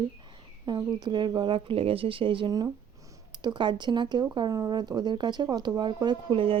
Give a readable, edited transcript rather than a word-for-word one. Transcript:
পুতুলের গলা খুলে গেছে সেই জন্য। তো কাঁদছে না কেউ, কারণ ওরা ওদের কাছে কতবার করে খুলে যায়।